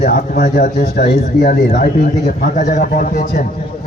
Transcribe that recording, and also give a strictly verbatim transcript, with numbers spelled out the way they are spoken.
আক্রমণে যাওয়ার চেষ্টা SB Ali, right wing থেকে ফাঁকা জায়গা বল পেয়েছেন।